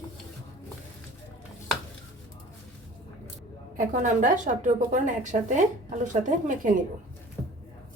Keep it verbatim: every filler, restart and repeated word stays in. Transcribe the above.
এখন আমরা সবটি উপকরণ একসাথে আলুর সাথে মেখে নিব।